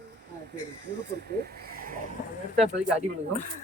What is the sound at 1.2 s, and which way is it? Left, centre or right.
Speech, right.